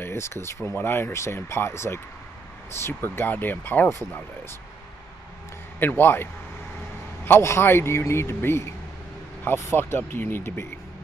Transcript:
Because from what I understand, pot is like super goddamn powerful nowadays. And why? How high do you need to be? How fucked up do you need to be?